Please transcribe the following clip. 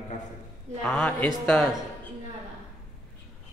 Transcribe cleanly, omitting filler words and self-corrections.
Cárcel. Ah, estas. Nada.